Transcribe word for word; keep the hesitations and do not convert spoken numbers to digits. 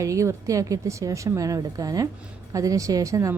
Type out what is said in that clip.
കഴുകി വൃത്തിയാക്കിയിട്ട് ശേഷം വേണം എടുക്കാൻ. അതിന് ശേഷം നമ്മൾ.